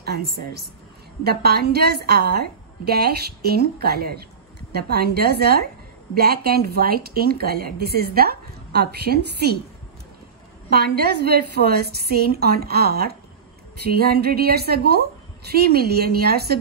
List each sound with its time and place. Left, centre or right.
0.0 s a woman's voice: right
10.7 s speech: right